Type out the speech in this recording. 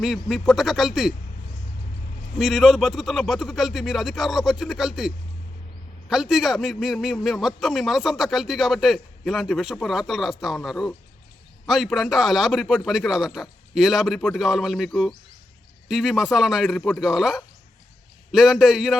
మీ పుట్టక కల్తీ, మీరు ఈరోజు బతుకుతున్న బతుకు కల్తీ, మీరు అధికారంలోకి వచ్చింది కల్తీ, కల్తీగా మీ మీ మీ మీ మొత్తం మీ మనసంతా కల్తీ కాబట్టే ఇలాంటి విషపు రాతలు రాస్తూ ఉన్నారు. ఇప్పుడంటే ఆ ల్యాబ్ రిపోర్ట్ పనికిరాదట. ఏ ల్యాబ్ రిపోర్ట్ కావాలి మళ్ళీ మీకు? టీవీ మసాలా నాయుడు రిపోర్ట్ కావాలా? లేదంటే ఈనాడు